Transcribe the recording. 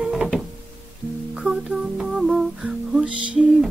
子供も欲しい。